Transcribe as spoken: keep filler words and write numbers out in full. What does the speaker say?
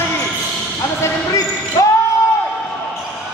Ada second break.